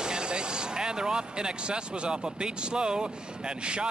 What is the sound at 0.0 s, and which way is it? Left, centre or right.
Speech, right.